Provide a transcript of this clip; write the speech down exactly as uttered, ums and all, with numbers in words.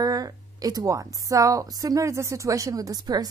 It wants. So similar is the situation with this person.